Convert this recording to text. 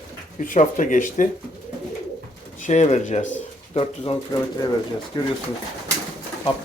3 hafta geçti. Şeye vereceğiz. 410 kilometreye vereceğiz. Görüyorsunuz.